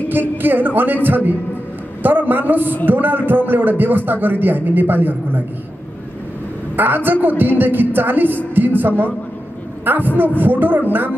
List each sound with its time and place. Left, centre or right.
0.1 s a man's voice: right
6.8 s a man's voice: right